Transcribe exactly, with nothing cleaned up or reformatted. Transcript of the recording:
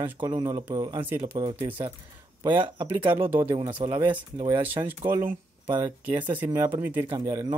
Change Column no lo puedo, ah, sí lo puedo utilizar. Voy a aplicar los dos de una sola vez. Le voy a dar Change Column para que este sí me va a permitir cambiar el nombre.